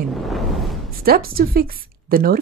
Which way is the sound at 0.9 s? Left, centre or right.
Right.